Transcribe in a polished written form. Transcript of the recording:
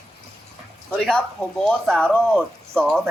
สวัสดีครับ ผมโบ๊ทสาโรจน์สอแส